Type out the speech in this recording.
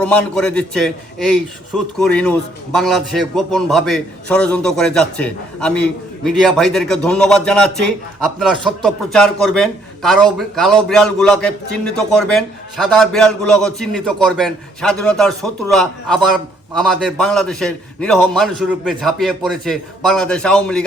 প্রমাণ করে দিচ্ছে এই সুদখোর ইউনূস বাংলাদেশে গোপনভাবে ষড়যন্ত্র করে যাচ্ছে। আমি মিডিয়া ভাইদেরকে ধন্যবাদ জানাচ্ছি। আপনারা সত্য প্রচার করবেন, কালো বিড়ালগুলোকে চিহ্নিত করবেন, সাদা বিড়ালগুলোকে চিহ্নিত করবেন। স্বাধীনতার শত্রুরা আবার আমাদের বাংলাদেশের নিরহ মানুষের উপরে ঝাঁপিয়ে পড়েছে। বাংলাদেশ আওয়ামী লীগ।